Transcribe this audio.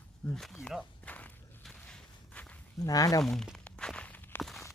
พี่เนาะ หนาแล้วมึง